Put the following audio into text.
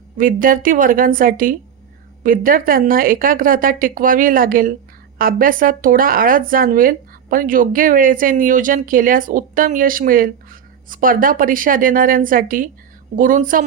विद्यार्थी वर्गांसाठी विद्यार्थ्यांना एकाग्रता टिकवावी लागेल. अभ्यासात थोडा आळस जाणवेल, पण योग्य वेळेचे नियोजन केल्यास उत्तम यश मिळेल. स्पर्धा परीक्षा देणाऱ्यांसाठी गुरूंचा.